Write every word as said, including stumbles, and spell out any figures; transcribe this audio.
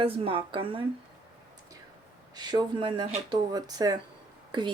З маками. Що в мене готово, це.